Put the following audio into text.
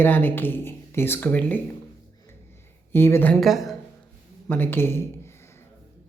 తీరానికి తీసుకువెళ్ళి ఈ విధంగా మనకి.